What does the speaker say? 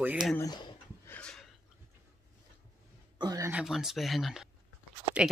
For you, hang on. Oh, I don't have one spare, hang on. There you